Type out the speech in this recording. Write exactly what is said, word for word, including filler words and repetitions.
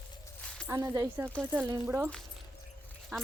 અને જોઈ શકો છો લીમડો.